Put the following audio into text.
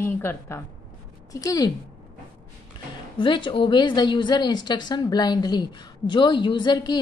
नहीं करता। ठीक है जी। Which obeys the user instruction blindly, जो यूजर की।